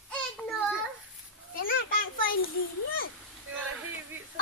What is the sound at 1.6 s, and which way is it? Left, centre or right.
Speech, left.